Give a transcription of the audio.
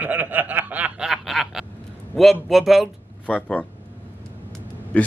£1? £5.